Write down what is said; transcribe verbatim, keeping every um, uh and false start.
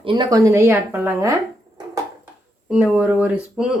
இன்னும் கொஞ்சம் நெய் ஆட் பண்ணலாங்க. இன்னும் ஒரு ஒரு ஸ்பூன்.